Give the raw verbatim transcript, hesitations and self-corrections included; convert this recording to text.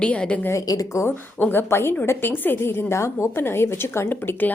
முடியாதுங்க. எதுக்கும் உங்க பையனோட திங்ஸ் எது இருந்தா மோப்ப நாயை வச்சு கண்டுபிடிக்கலாம்.